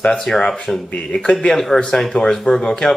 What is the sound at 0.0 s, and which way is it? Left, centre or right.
Speech, left.